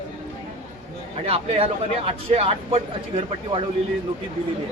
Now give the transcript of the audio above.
आणि आपल्या ह्या लोकांनी 808 पट अशी घरपट्टी वाढवलेली नोटीस दिलेली आहे.